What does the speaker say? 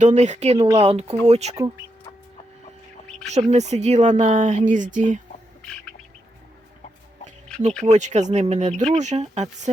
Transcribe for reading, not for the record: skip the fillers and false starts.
До них кинула он квочку, щоб не сиділа на гнізді. Ну, квочка з ними не друже, а це.